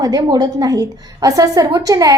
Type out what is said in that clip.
मोडत नाहीत, असा सर्वोच्च न्यायालयाचा.